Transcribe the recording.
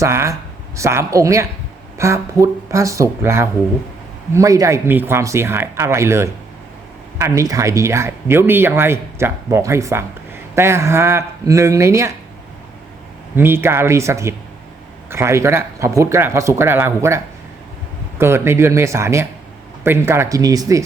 ษาสามองค์เนี้ยพระพุธพระศุกร์ราหูไม่ได้มีความเสียหายอะไรเลย อันนี้ถ่ายดีได้ เดี๋ยวดีอย่างไรจะบอกให้ฟัง แต่หากหนึ่งในเนี้ย มีกาลีสถิต ใครก็ได้พระพุธก็ได้พระศุกร์ก็ได้ราหูก็ได้ เกิดในเดือนเมษาเนี่ยเป็นกาลกินี